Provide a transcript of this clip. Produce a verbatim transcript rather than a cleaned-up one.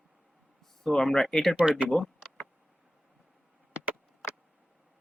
তো আমরা এটার পরে দিব।